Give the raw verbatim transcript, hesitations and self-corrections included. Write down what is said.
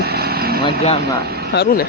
મજામાં. સારું ને?